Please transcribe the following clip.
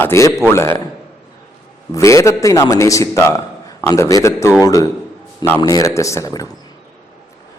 அதே போல வேதத்தை நாம் நேசித்தா அந்த வேதத்தோடு நாம் நேரத்தை செலவிடுவோம்.